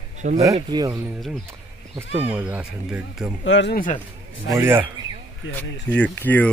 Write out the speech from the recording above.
सौन्दर्य प्रिय हुनेहरू नि। कस्तो मजा छ नि त एकदम। अर्जुन सर। बढिया। यो के हो?